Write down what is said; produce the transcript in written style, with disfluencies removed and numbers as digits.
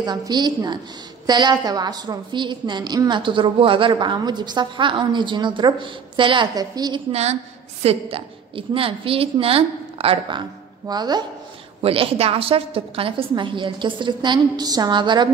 في 2، 23 في 2، إما تضربوها ضرب عمودي بصفحة أو نجي نضرب 3 في 2 6، 2 في 2 4. واضح؟ وال11 تبقى نفس ما هي. الكسر الثاني ما ضربنا.